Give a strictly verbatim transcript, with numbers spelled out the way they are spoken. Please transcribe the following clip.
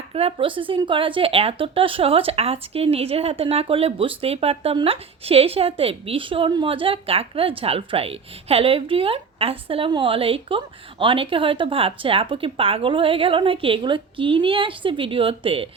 কাঁকড়া প্রসেসিং করা যে এতটা সহজ, আজকে নিজের হাতে না করলে বুঝতেই পারতাম না। সেই সাথে ভীষণ মজার কাঁকড়ার ঝাল fry. Hello everyone, আসসালামু আলাইকুম। অনেকে হয়তো ভাবছে আপু কি পাগল হয়ে গেল নাকি, এগুলো কী নিয়ে আসছে ভিডিওতে।